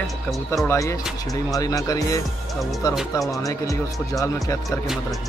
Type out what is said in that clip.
कबूतर उड़ाइए, चिड़ी मारी ना करिए। कबूतर होता है उड़ाने के लिए, उसको जाल में कैद करके मत रखिए।